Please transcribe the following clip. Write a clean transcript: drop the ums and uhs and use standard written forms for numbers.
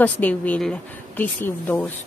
Because they will receive those.